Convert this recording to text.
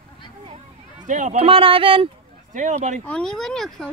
Stay on, buddy. Come on, Ivan. Stay on, buddy. Only when you're close.